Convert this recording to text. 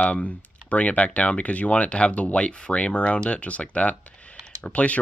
bring it back down because you want it to have the white frame around it, just like that. Replace your